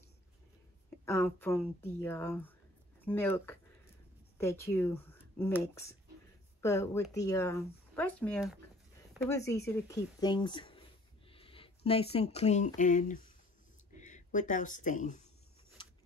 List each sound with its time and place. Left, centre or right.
0.8 s a woman's voice: centre; by 15.2 s left